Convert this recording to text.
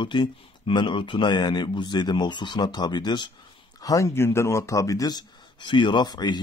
Men'utuna yani bu Zeyd'e mevsufuna tabidir. Hangi yönden ona tabidir? Fi raf'ihi.